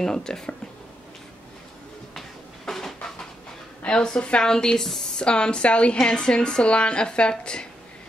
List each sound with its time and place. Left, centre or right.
0.0 s speech: centre
2.1 s a sound: centre
3.8 s a woman's voice: left